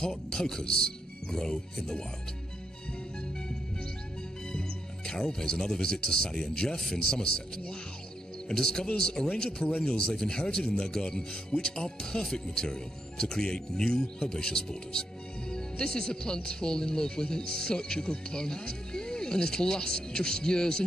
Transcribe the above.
Pot pokers grow in the wild. And Carol pays another visit to Sally and Jeff in Somerset. Wow. And discovers a range of perennials they've inherited in their garden which are perfect material to create new herbaceous borders. This is a plant to fall in love with. It's such a good plant. And it'll last just years and